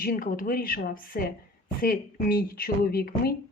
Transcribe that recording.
Жінка от вирішила, все, це мій чоловік, ми.